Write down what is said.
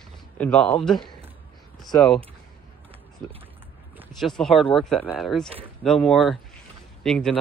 involved. So it's just the hard work that matters. No more being denied.